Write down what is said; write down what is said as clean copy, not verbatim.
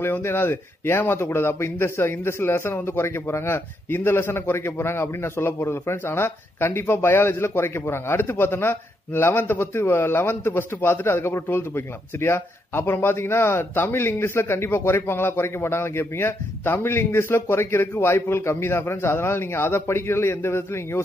வந்து என்னது ஏமாத்தக்கூடாது. அப்ப இந்த லெசனை வந்து குறைக்க போறாங்க, இந்த லெசனை குறைக்க போறாங்க அப்படின்னு நான் சொல்ல போறது ஃப்ரெண்ட்ஸ். ஆனா கண்டிப்பா பயாலஜில குறைக்க போறாங்க. அடுத்து பார்த்தோம்னா 11th first பார்த்துட்டு அதுக்கப்புறம் 12th போய்க்கலாம், சரியா? அப்புறம் பாத்தீங்கன்னா தமிழ் இங்கிலீஷ்ல கண்டிப்பா குறைப்பாங்களா குறைக்க மாட்டாங்களான்னு கேட்பீங்க. தமிழ் இங்கிலீஷ்ல குறைக்கிறதுக்கு வாய்ப்புகள் கம்மி தான் ஃப்ரெண்ட்ஸ். அதனால நீங்க அதை படிக்கிறதுல எந்த விதத்துல நீங்க